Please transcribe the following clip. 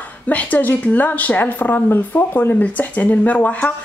ما احتاجيت لا نشعل الفران من الفوق ولا من التحت، يعني المروحة.